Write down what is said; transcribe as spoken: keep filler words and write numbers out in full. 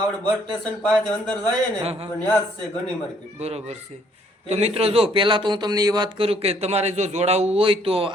આપણે bus station પાસે અંદર જઈએ ને તો ન્યા જ છે ગની માર્કેટ. બરોબર છે. તો મિત્રો, જો પહેલા તો હું તમને એ વાત કરું કે તમારે જો જોડાવવું હોય તો.